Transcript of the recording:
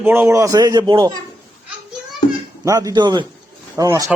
বড় বড় আছে, এই যে বড়। না দিতে হবে।